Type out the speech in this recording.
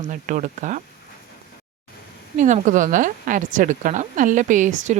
ഒന്ന് ഇട്ട് കൊടുക്കാം. ഇനി നമുക്കിതൊന്ന് അരച്ചെടുക്കണം. നല്ല പേസ്റ്റ്.